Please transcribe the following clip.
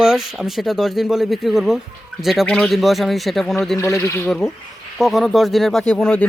বয়স আমি সেটা 10 দিন বলে বিক্রি করব, যেটা 15 দিন বয়স আমি সেটা 15 দিন বলে বিক্রি করব। কখনও 10 দিনের পাখি 15 দিন।